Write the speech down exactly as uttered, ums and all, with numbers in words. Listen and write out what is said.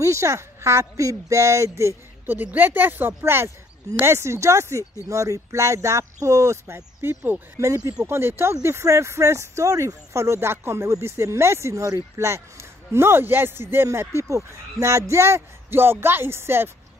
Wish am happy birthday. To the greatest surprise, Mercy Johnson did not reply that post, my people. Many people come dey talk different different story follow that comment wey be say Mercy no reply. No, yesterday, my people, na there the oga himself.